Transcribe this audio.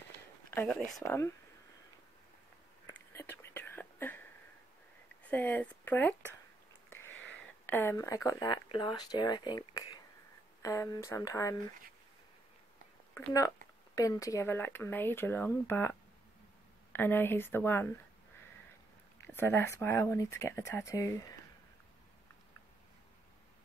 I got this one. Let me try it. It says bread. I got that last year, I think. Sometime. We've not been together like major long, but I know he's the one. So that's why I wanted to get the tattoo.